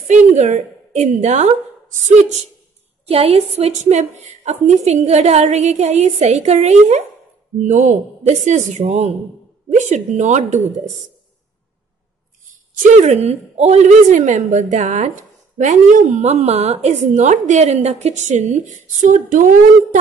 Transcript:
Finger in the switch. क्या ये switch में अपनी फिंगर डाल रही है? क्या ये सही कर रही है? No, this is wrong. We should not do this. Children, always remember that when your mama is not there in the kitchen, so don't